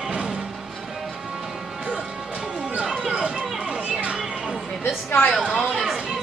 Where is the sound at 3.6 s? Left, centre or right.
Right.